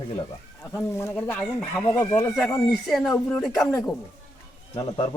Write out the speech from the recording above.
এখন মনে করেন যে আগুন ভাবাকা জ্বলেছে, এখন নিচে না উপরে উঠে কেমনে করবো? না না, তারপর।